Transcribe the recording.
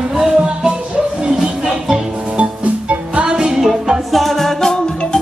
A minha casada.